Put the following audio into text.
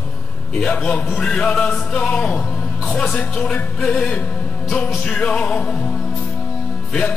Et avoir voulu un instant croiser ton épée, Don Juan. Fais.